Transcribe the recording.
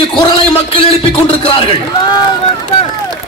குரலை மக்கள் எழுப்பிக் கொண்டிருக்கிறார்கள்.